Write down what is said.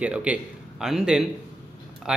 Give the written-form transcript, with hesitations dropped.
Here. Okay, and then I